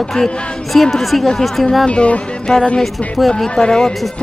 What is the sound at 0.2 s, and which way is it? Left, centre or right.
Speech, left.